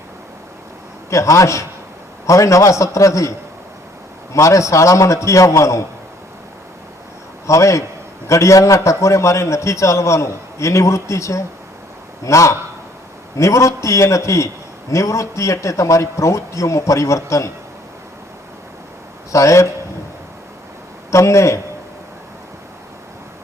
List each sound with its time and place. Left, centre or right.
1.1 s a man's voice: left
7.4 s a man's voice: left
19.3 s a man's voice: left
21.1 s a man's voice: left